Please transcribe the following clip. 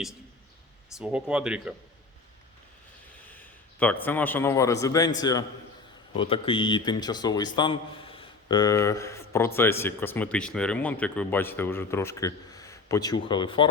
Свого квадріка. Так, це наша нова резиденція. Отакий її тимчасовий стан. В процесі косметичний ремонт, як ви бачите, вже трошки почухали фарбу.